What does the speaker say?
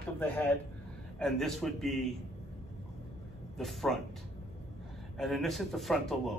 Of the head, and this would be the front. And then this is the frontal lobe.